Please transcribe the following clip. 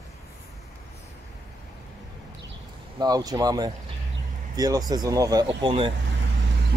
Na aucie mamy wielosezonowe opony.